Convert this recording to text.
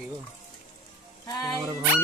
ଆମର ଭଉଣୀ।